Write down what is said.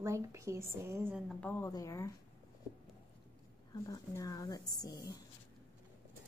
Leg pieces in the bowl there. How about now? Let's see.